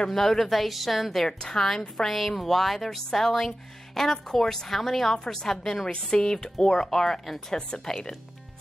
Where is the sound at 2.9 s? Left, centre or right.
Centre.